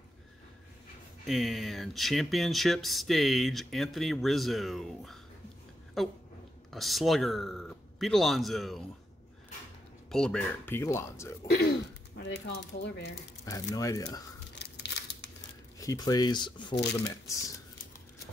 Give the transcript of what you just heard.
And championship stage, Anthony Rizzo. Oh, a slugger, Pete Alonso. Polar Bear, Pete Alonso. What do they call him, Polar Bear? I have no idea. He plays for the Mets.